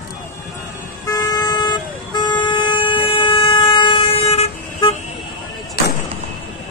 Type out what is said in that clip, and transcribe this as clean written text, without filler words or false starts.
(no speech)